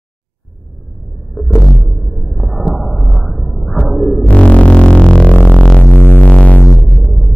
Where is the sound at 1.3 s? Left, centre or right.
Centre.